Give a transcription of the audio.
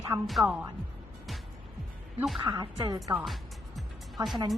ทำก่อน ลูกค้าเจอก่อน เพราะฉะนั้น